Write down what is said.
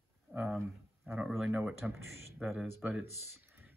I don't really know what temperature that is, but it's